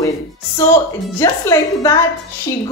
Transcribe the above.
So just like that, she